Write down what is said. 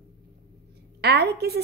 Atticus.